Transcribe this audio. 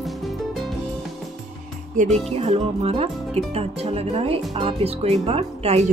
ये देखिए हलवा हमारा कितना अच्छा लग रहा है। आप इसको एक बार ट्राई।